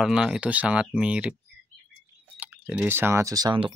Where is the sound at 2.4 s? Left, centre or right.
Centre.